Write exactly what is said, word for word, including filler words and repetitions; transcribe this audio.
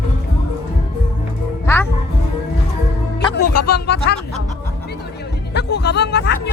ฮะ ถ้ากูกับเบิ้งว่าท่าน ถ้ากูกับเบิ้งว่าท่าน